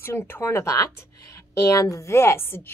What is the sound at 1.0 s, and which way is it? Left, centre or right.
A woman's voice, left.